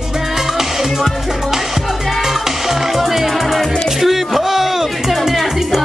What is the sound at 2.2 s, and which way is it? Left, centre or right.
Music, centre.